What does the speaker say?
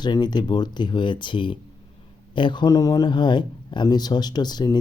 শ্রেণীতে ভর্তি হয়েছি। এখনও মনে হয় আমি ষষ্ঠ শ্রেণী।